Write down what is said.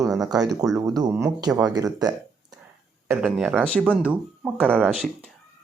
ಕಾಯ್ದುಕೊಳ್ಳುವುದು ಮುಖ್ಯವಾಗಿರುತ್ತೆ. ಎರಡನೆಯ ರಾಶಿ ಬಂದು ಮಕರ ರಾಶಿ.